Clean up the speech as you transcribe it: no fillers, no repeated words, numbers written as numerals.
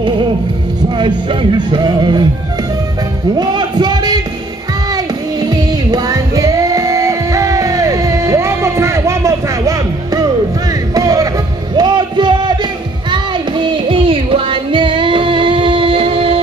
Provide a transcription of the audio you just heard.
再想一想，我决定爱你1万年。 One more time, one more time, one, two, three, four。我决定爱你1万年。